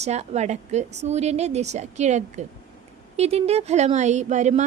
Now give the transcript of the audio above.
വടക്ക്, സൂര്യന്റെ ദിശ കിഴക്ക്. ഇതിന്റെ ഫലമായി.